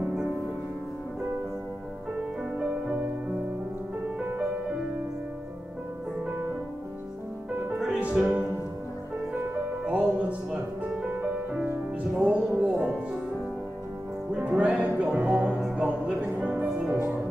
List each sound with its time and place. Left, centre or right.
2.6 s music: right
8.0 s music: centre
9.8 s music: centre
14.6 s music: centre